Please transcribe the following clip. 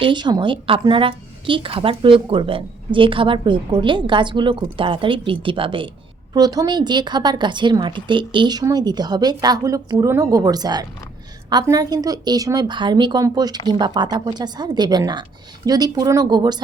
এই সময় আপনারা কি খাবার প্রয়োগ করবেন, যে খাবার প্রয়োগ করলে গাছগুলো খুব তাড়াতাড়ি বৃদ্ধি পাবে? প্রথমেই যে খাবার গাছের মাটিতে এই সময় দিতে হবে তা হলো পুরনো গোবর সার। আপনারা কিন্তু এই সময় ভার্মি কম্পোস্ট কিংবা পাতা পচা সার দেবেন না। যদি পুরনো গোবর সার